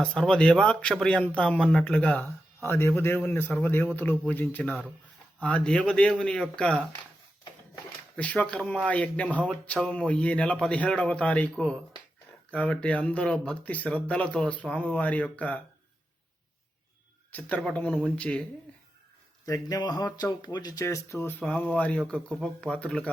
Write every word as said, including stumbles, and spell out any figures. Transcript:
సర్వదేవాక్ష ప్రియంతాం అన్నట్లుగా ఆ దేవదేవుణ్ణి సర్వదేవతలు పూజించినారు. ఆ దేవదేవుని యొక్క విశ్వకర్మ యజ్ఞ మహోత్సవము ఈ నెల పదిహేడవ తారీఖు కాబట్టి అందరూ భక్తి శ్రద్ధలతో స్వామివారి యొక్క చిత్రపటమును ఉంచి యజ్ఞ మహోత్సవ పూజ చేస్తూ స్వామివారి యొక్క కృపకు పాత్రులు.